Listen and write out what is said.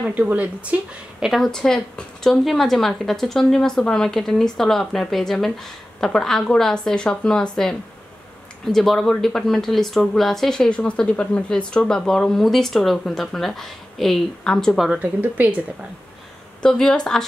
আমি একটু বলে দিচ্ছি, এটা হচ্ছে চন্দ্রিমা যে মার্কেট আছে, চন্দ্রিমা সুপার মার্কেটের নিচতলাও আপনারা পেয়ে যাবেন। তারপর আগোরা আছে, স্বপ্ন আছে, যে বড় বড় ডিপার্টমেন্টাল স্টোরগুলো আছে সেই সমস্ত ডিপার্টমেন্টাল স্টোর বা বড় মুদি স্টোরেও কিন্তু আপনারা এই আমচুর পাউডারটা কিন্তু পেয়ে যেতে পারেন। তো ভিউয়ার্স, আশা